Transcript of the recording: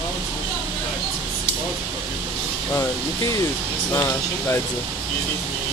А, 你可以拿袋子。